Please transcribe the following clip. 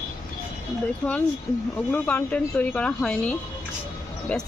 দেখুন, ওগুলোর কন্টেন্ট তৈরি করা হয়নি, ব্যস্ত।